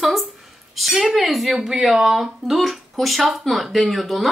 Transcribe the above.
Şeye benziyor bu ya. Dur. Hoşaf mı deniyordu ona?